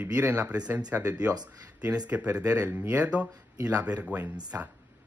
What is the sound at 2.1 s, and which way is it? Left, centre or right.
Speech, centre.